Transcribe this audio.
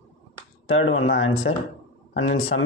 Third one தான் answer. And then.